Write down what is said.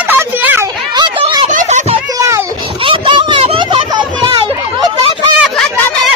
Social, esto es un abuso social, esto es un abuso social. Usted está tratando.